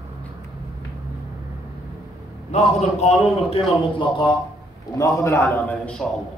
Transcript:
ناخذ القانون بالقيمة المطلقة وبناخذ العلامة إن شاء الله.